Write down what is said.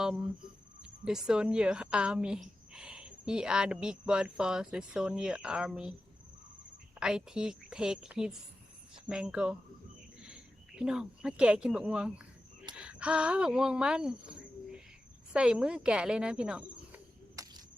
The soldier army. He are the big boss for the soldier army. I take his mango. พี่น้องมาแกะกินบักม่วงหาบักม่วงมัน ใส่มือแกะเลยนะพี่น้อง